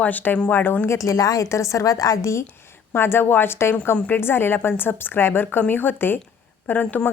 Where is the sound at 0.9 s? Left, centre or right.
Left.